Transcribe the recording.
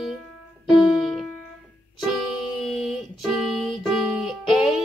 E, G, G, G, A.